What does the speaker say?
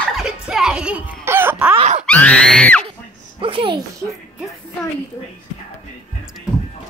Okay, this is how you do it.